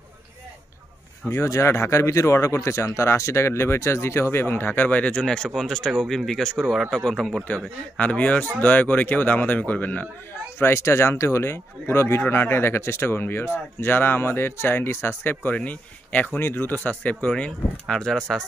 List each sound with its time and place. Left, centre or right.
1.3 s a man's voice: left; by 7.4 s centre
7.4 s speech: left
10.6 s speech: left
16.3 s speech: left; by 18.2 s centre